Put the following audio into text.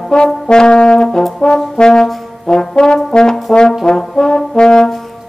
(no speech)